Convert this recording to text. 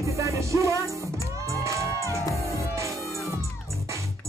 Хитами Шума.